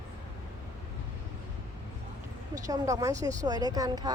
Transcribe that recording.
มาชมดอกไม้สวยๆด้วยกันค่ะ